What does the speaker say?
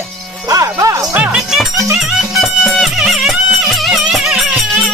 வா வா வா.